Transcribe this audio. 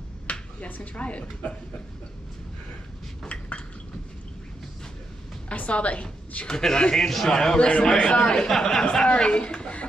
You guys can try it. I saw that. That hand shot out right Listen, I'm away. sorry. I'm sorry.